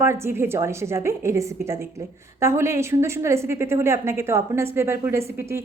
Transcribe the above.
জিভে জল এসে যাবে এই রেসিপিটা দেখলে। তাহলে এই সুন্দর সুন্দর রেসিপি পেতে হলে আপনাকে তো অপর্ণাস ফ্লেভারফুল রেসিপিটি।